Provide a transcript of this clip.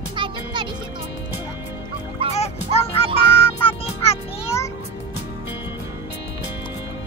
Tajam nggak di situ? Dong ada patil-patil.